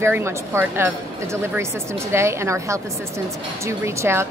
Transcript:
Very much part of the delivery system today, and our health assistants do reach out.